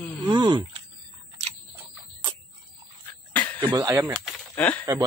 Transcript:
Kayak bol ayam ya? Hah? Kayak bol.